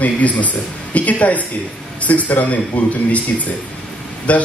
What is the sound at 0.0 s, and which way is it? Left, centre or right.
A man's voice, left.